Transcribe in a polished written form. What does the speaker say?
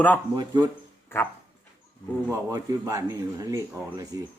เนาะ บ่จุด ครับ ปู่บอกว่าจุดบาดนี้เลขออกแล้วสิ